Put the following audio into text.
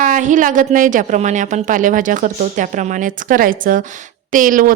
काही लागत नाही, ज्याप्रमाणे आपण पालेभाज्या करतो त्याप्रमाणेच करायचं. तेल.